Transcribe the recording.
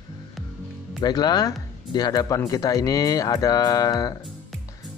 Baiklah, di hadapan kita ini ada